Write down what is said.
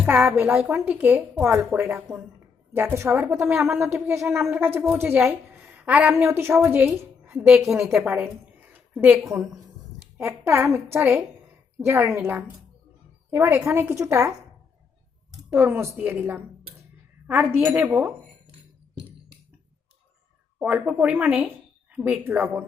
Bell আইকনটিকে all করে রাখুন, যাতে সবার প্রথমে আমার নোটিফিকেশান আপনার কাছে পৌঁছে যায় আর আপনি অতি সহজেই দেখে নিতে পারেন। দেখুন, একটা মিক্সচারে জার নিলাম। এবার এখানে কিছুটা তরমুজ দিয়ে দিলাম আর দিয়ে দেব অল্প পরিমাণে বিট লবণ।